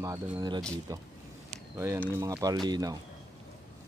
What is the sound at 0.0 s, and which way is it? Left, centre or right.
Speech, centre.